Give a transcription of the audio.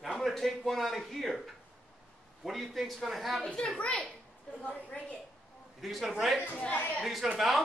Now I'm going to take one out of here. What do you think's going to happen to It's gonna it? break. It's gonna break it. You think it's going to break? Yeah. You think it's going to bounce?